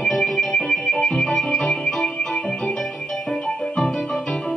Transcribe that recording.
(no speech)